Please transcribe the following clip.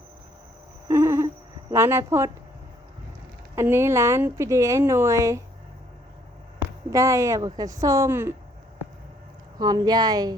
ร้านไอ้พจน์ อันนี้ร้านปี้ดีไอ้หน่วย ได้บะเขือส้ม หอมใหญ่